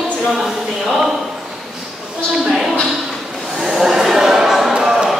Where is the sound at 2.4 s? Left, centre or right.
Centre.